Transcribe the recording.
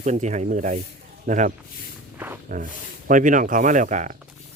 เพิ่นที่ให้มือใดนะครับ พอให้พี่น้องเขามาแล้วก็